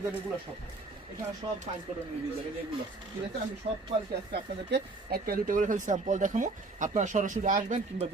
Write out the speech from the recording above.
এগুলো সব এখানে সব ফাইন কটনের ডিজাইন এগুলো, ঠিক আছে। আমি সব কোয়ালিটি আজকে আপনাদেরকে একটা দুটো করে খালি স্যাম্পল দেখাবো, আপনারা সরাসরি আসবেন কিংবা।